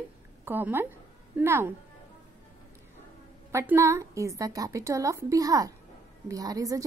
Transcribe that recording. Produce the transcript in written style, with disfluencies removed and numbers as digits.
Common noun. Patna is the capital of Bihar. Bihar is a